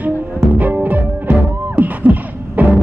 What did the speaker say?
(no speech)